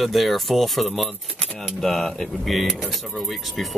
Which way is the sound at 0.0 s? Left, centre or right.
Centre.